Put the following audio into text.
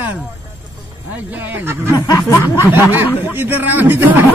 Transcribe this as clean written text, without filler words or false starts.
इधर आओ, इधर।